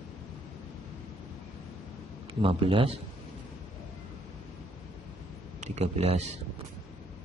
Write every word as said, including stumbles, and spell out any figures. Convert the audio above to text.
lima belas, tiga belas.